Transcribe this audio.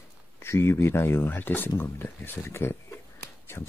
주입이나 이런 걸 할 때 쓰는 겁니다. 그래서 이렇게.